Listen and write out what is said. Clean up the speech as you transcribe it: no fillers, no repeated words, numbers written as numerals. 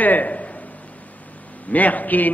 Мехкин.